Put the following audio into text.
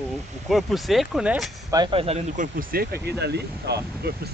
O corpo seco, né? O pai faz ali no corpo seco, aqui dali, ó, corpo.